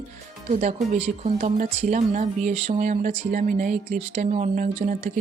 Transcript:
তো দেখো বেশিক্ষণ তো আমরা ছিলাম না, বিয়ের সময় আমরা ছিলামই না। এই ক্লিপসটা আমি অন্য একজনের থেকে।